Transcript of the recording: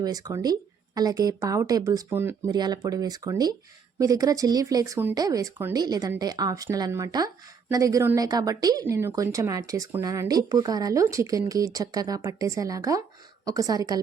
వేసుకోండి. అలాగే పావు టేబుల్ స్పూన్ మిరియాల పొడి వేసుకోండి. మీ దగ్గర చిల్లీ ఫ్లేక్స్ ఉంటే వేసుకోండి, లేదంటే ఆప్షనల్ అనమాట. నా దగ్గర ఉన్నాయి కాబట్టి నేను కొంచెం యాడ్ చేసుకున్నానండి. ఉప్పు కారాలు చికెన్కి చక్కగా పట్టేసేలాగా ఒకసారి.